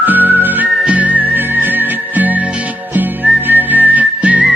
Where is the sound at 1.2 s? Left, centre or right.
Right.